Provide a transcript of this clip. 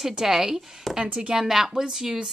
Today. And again, that was used.